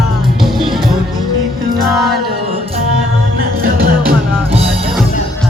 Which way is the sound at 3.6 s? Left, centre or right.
Right.